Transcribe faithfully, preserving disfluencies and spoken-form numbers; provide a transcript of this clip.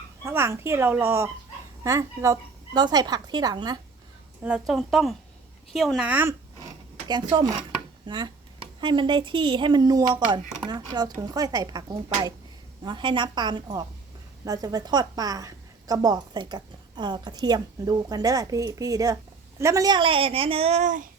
ระหว่างที่เรารอนะเราเราใส่ผักที่หลังนะ เราต้องต้องเคี่ยวน้ำแกงส้มอะนะ ให้มันได้ที่ให้มันนัวก่อนนะ เราถึงค่อยใส่ผักลงไปเนาะให้น้ำปลามันออก เราจะไปทอดปลากระบอกใส่กระเอ่อกระเทียมดูกันเด้อพี่พี่เด้อแล้วมันเรียกอะไรแน่เนย